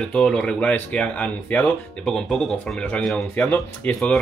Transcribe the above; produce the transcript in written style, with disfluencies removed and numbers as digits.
Todos los regulares que han anunciado, de poco en poco, conforme los han ido anunciando, y estos dos.